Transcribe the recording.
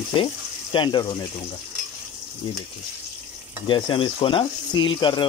इसे टेंडर होने दूंगा। ये देखिए, जैसे हम इसको ना सील कर रहे।